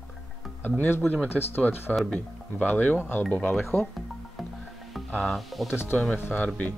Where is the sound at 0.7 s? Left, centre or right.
Left.